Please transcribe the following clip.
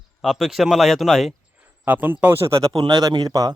अपेक्षा मला ह्यातून आहे. आपण पाहू शकता, आता पुन्हा एकदा मी हे पहा.